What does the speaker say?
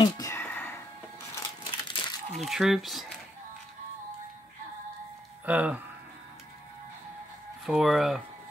The troops for.